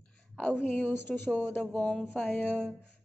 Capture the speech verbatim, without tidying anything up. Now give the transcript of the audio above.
How he used to show the warm fire.